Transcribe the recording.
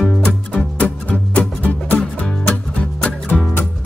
(no speech)